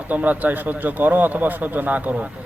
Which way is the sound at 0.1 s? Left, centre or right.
Right.